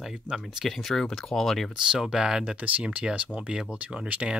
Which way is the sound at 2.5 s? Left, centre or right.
Right.